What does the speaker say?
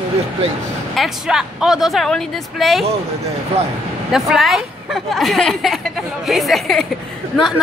Displays. Extra. Oh, those are only display? No, the fly. The fly? He said, no.